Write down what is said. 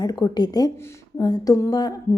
ಮಾಡಿಕೊಟ್ಟಿದ್ದೆ. ತುಂಬ.